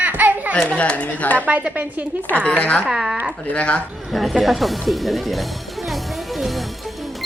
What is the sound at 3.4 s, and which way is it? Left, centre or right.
Speech, left.